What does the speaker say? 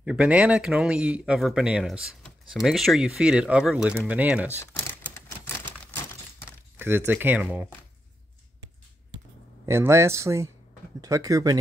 Your banana can only eat other bananas, so make sure you feed it other living bananas, because it's a cannibal. And lastly, tuck your banana.